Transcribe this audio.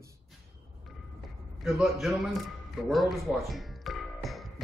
Good luck, gentlemen. The world is watching.